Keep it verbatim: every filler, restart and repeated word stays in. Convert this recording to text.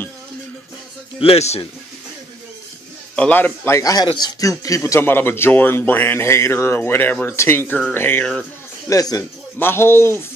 Listen, a lot of, like, I had a few people talking about I'm a Jordan Brand hater or whatever, Tinker hater. Listen, my whole